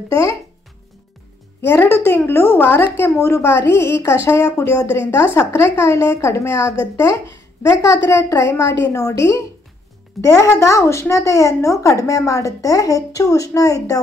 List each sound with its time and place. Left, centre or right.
1.6 s a woman's voice: left